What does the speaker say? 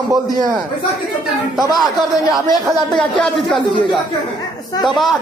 बोल दिए हैं, तबाह कर देंगे। आप 1000 टका क्या चीज का लीजिएगा, तबाह।